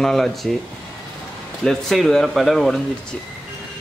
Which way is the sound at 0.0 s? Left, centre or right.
Centre.